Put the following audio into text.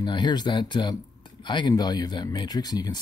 Now here's that eigenvalue of that matrix, and you can